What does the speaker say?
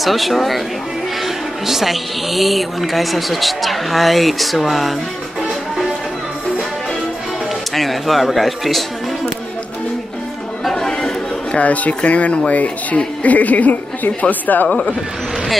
So short. I hate when guys have such tight surwal. Anyways, whatever, guys, peace. Guys, she couldn't even wait. She pushed out. Hey.